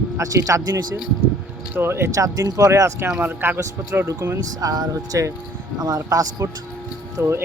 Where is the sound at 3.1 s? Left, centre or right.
Right.